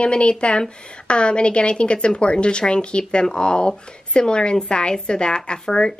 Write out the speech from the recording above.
Laminate them. And again, I think it's important to try and keep them all similar in size so that effort